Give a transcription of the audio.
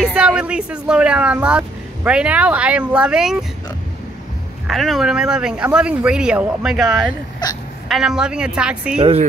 Lisa with Lisa's Lowdown on Love. Right now, I am loving, I don't know, what am I loving? I'm loving radio, oh my God. And I'm loving a taxi.